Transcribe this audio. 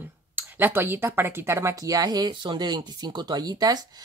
Las toallitas para quitar maquillaje son de 25 toallitas.